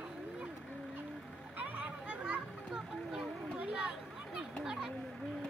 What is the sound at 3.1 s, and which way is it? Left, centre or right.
Children playing, centre.